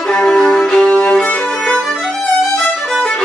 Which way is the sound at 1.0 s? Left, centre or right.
Left.